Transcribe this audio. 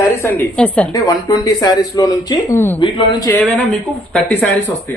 శారీస్ అండి. Yes, sir. అంటే 120 శారీస్ లో నుంచి, వీటిలో నుంచి ఏవైనా మీకు 30 శారీస్ వస్తాయి.